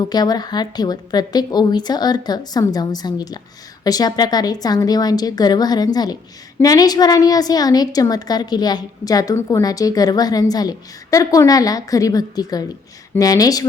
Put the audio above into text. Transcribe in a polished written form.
डोक्यावर हात ठेवत प्रत्येक ओवीचा अर्थ समजावून सांगितला. अशा प्रकारे चांगदेवांचे गर्वहरण झाले. ज्ञानेश्वरांनी असे अनेक चमत्कार केले आहेत, ज्यातून कोणाचे गर्वहरण झाले तर कोणाला खरी भक्ती कळली. ज्ञानेश्वर.